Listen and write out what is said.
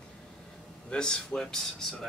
This flips so that